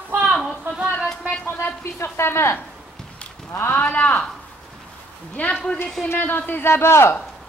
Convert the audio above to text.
Prendre, autrement elle va se mettre en appui sur ta main. Voilà. Bien poser tes mains dans tes abords.